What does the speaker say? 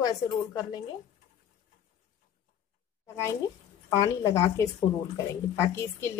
ऐसे रोल कर लेंगे, लगाएंगे पानी लगा के इसको रोल करेंगे ताकि इसकी।